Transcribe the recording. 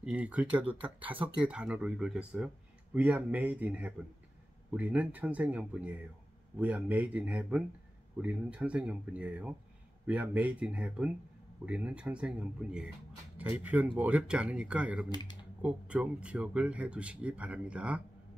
이 글자도 딱 다섯 개의 단어로 이루어졌어요. We are made in heaven. 우리는 천생연분이에요. We are made in heaven. 우리는 천생연분이에요. We are made in heaven. 우리는 천생연분이에요. 자, 이 표현 뭐 어렵지 않으니까 여러분이 꼭 좀 기억을 해 두시기 바랍니다.